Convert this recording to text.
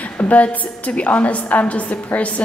But to be honest, I'm just a person.